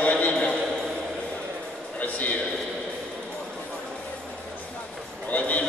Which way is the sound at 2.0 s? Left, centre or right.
Left.